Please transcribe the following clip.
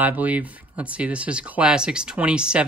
I believe, let's see, this is Classics 27.